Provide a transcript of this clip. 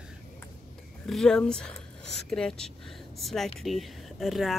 Rims scratch slightly around.